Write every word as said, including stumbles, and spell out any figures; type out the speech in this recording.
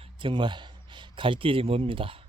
정말 갈 길이 멉니다.